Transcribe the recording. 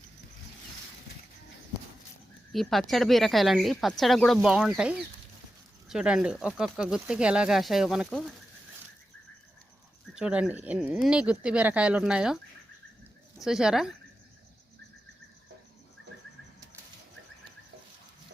ఈ పచ్చడి బీరకాయలండి, పచ్చడి కూడా బాగుంటాయి. చూడండి ఒక్కొక్క గుత్తికి ఎలా కాసాయో మనకు. చూడండి ఎన్ని గుత్తి బీరకాయలు ఉన్నాయో చూసారా.